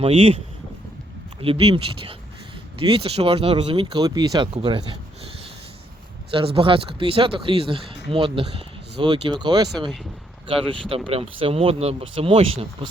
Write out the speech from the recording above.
Мої любимчики. Дивіться, що важливо розуміти, коли 50-ку берете. Зараз багатько 50-ок різних модних з великими колесами. Кажуть, що там прям все модно, все мощно.